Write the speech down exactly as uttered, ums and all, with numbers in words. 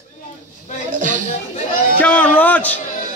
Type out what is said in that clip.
Come on, Rog.